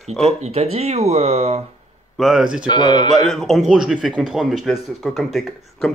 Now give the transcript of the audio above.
Il t'a dit ou? Ouais, vas-y, tu sais quoi? Bah, en gros, je lui ai fait comprendre, mais je te laisse, comme t'es.